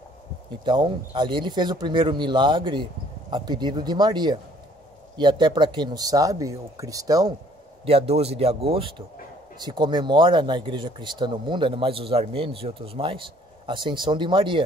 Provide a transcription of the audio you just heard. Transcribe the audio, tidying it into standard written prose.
Então, ali ele fez o primeiro milagre a pedido de Maria. E até para quem não sabe, o cristão, dia 12 de agosto, se comemora na Igreja Cristã no mundo, ainda mais os armênios e outros mais, a Ascensão de Maria.